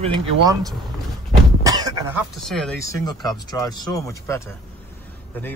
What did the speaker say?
Everything you want. And I have to say, these single cabs drive so much better than